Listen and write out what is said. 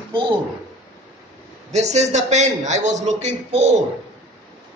For. This is the pen I was looking for.